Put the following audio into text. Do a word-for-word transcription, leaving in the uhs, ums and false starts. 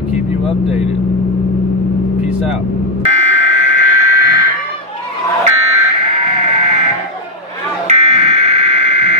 Keep you updated. Peace out.